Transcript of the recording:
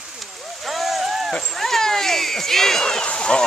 Uh-oh.